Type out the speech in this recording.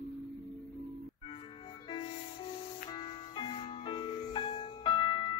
(no speech)